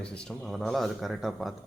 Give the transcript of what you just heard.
System. அதனால் அது கரெக்டாக பார்த்து.